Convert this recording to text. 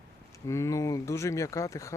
Ну, дуже м'яка, тиха.